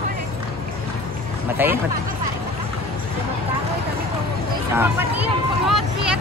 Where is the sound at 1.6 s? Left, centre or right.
Centre.